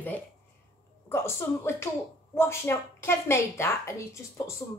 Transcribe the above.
Got some little wash now. Kev made that and he just put some